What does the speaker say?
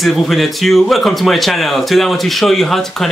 This is Welcome to my channel. Today I want to show you how to connect.